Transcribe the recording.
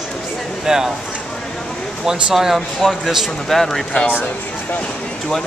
Now, once I unplug this from the battery power, do I